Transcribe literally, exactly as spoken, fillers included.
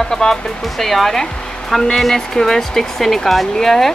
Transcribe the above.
कबाब बिल्कुल तैयार हैं। हमने इन्हें स्क्यूअर स्टिक से निकाल लिया है।